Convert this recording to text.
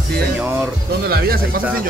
Sí, señor. Donde la vida se pasa sin